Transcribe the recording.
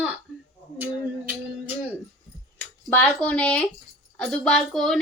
बाळ कोण आहे? अदू, बाळ कोण?